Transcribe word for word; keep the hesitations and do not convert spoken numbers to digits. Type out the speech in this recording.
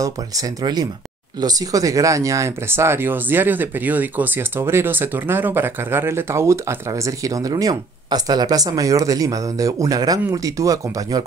Por el centro de Lima. Los hijos de Graña, empresarios, diarios de periódicos y hasta obreros se turnaron para cargar el ataúd a través del Jirón de la Unión, hasta la Plaza Mayor de Lima, donde una gran multitud acompañó al